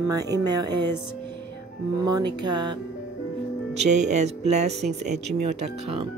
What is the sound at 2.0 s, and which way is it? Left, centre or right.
Music, centre.